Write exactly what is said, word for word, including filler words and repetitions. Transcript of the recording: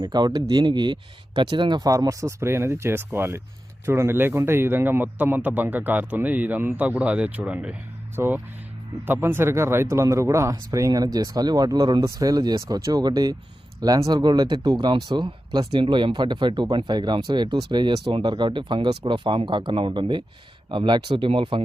కాబట్టి దీనికి ఖచ్చితంగా ఫార్మర్స్ స్ప్రే అనేది చేసుకోవాలి. చూడండి, లేకుంటే ఈ విధంగా మొత్తం అంతా బంక కారుతుంది. ఇదంతా కూడా అదే చూడండి. సో తప్పనిసరిగా రైతులందరూ కూడా స్ప్రేయింగ్ అనేది చేసుకోవాలి. వాటిలో రెండు స్ప్రేలు చేసుకోవచ్చు. ఒకటి లాన్సర్ గోల్డ్ అయితే two grams plus దీంట్లో M forty five two point five grams ఎటు స్ప్రే చేస్తూ ఉంటారు కాబట్టి ఫంగస్ కూడా ఫామ్ కాకుండా ఉంటుంది. Black సూటిమోల్ fungus.